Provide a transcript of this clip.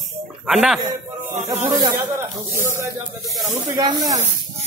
अण्णा.